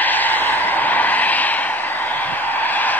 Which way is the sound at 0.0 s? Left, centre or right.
Left.